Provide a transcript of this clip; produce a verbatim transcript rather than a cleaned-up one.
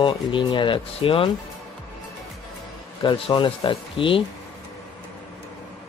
Línea de acción. Calzón está aquí.